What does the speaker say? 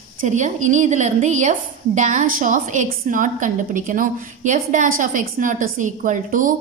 சரியா? இனி இதிலிருந்து f dash of x naught கண்டுபிடிக்கணும். F dash of x naught is equal to